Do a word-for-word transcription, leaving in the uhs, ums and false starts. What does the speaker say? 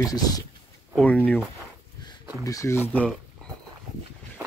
This is all new. So this is the.